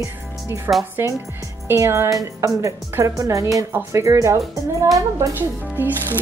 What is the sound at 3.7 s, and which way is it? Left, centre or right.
Speech, right.